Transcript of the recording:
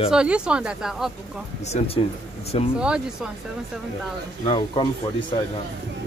So this one that are up, go. The same thing. The same. So all this one 7,000. Now we come for this side now.